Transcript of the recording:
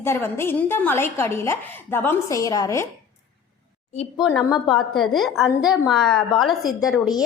வந்து இந்த மலைக்கடியில் தவம் செய்கிறாரு. இப்போ நம்ம பார்த்தது அந்த பாலசித்தருடைய